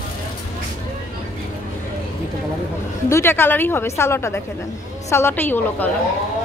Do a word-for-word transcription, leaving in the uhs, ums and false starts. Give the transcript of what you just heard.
দুইটা কালারই হবে। সালোয়ারটা দেখে দেন, সালোয়ারটা ইয়েলো কালার।